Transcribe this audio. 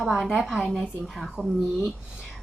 บาลได้ภายในสิงหาคมนี้